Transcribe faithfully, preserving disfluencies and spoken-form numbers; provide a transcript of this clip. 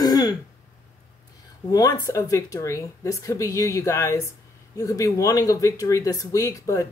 Wants a victory. This could be you, you guys. You could be wanting a victory this week, but